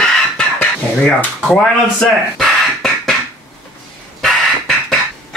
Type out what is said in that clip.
Here we go. Quiet on set.